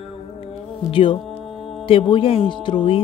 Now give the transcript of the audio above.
Yo te voy a instruir.